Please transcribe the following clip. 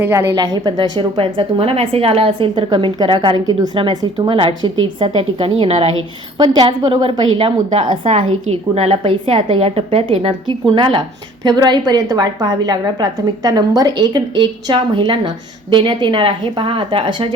आलेला आहे 1500 रुपयांचा. तुम्हाला मेसेज आला असेल तर कमेंट करा, कारण की दुसरा मेसेज तुम्हाला 830चा त्या ठिकाणी येणार आहे. पण त्याचबरोबर पहिला मुद्दा असा आहे की कुणाला पैसे आता या टप्प्यात येणार की कुणाला फेब्रुवारीपर्यंत वाट पाहावी लागणार. प्राथमिकता नंबर 1च्या महिलांना देण्यात येणार आहे. पहा, आता अशा.